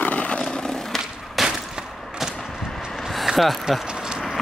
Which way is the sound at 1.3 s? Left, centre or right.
Centre.